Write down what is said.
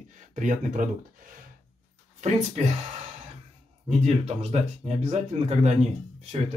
приятный продукт. В принципе, неделю там ждать не обязательно, когда они все это.